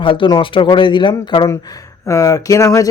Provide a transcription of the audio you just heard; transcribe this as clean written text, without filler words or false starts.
ফালতু নষ্ট করে দিলাম, কারণ কেনা হয়েছে।